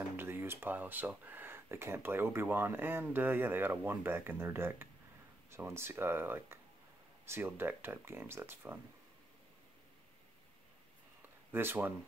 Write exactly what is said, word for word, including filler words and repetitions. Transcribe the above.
Them to the use pile, so they can't play Obi-Wan, and uh, yeah, they got a one back in their deck. So in uh, like sealed deck type games, that's fun. This one